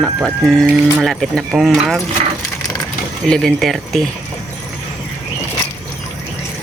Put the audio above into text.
Po at malapit na pong mag 11:30.